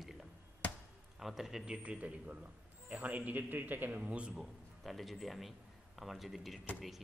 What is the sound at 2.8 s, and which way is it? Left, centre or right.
A man's voice, right.